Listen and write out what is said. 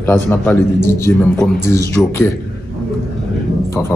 La si n ap pale de DJ menm kòm disc jockey. Fafa.